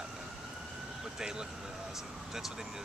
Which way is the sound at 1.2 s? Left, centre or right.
Centre.